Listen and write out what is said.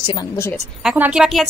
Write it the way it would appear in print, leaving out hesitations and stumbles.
মানে বসে গেছে। এখন আর কি বাকি আছে?